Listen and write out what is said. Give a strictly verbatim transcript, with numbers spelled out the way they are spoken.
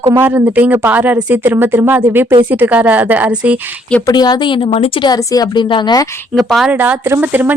குமார் இருந்துட்டு, இங்கே பாரு அரசி, திரும்ப திரும்ப அதுவே பேசிட்டு இருக்காரு. அது அரசி, எப்படியாவது என்னை மன்னிச்சிடு அரசி அப்படின்றாங்க. இங்கே பாருடா, திரும்ப திரும்ப.